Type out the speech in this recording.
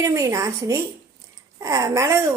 கிருமி நாசினி. மிளகு.